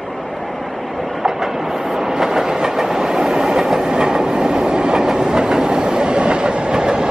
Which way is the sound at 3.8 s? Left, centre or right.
Right.